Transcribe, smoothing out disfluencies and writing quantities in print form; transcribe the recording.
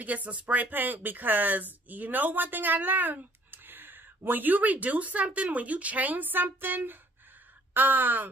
To get some spray paint because you know one thing I learned, when you redo something, when you change something,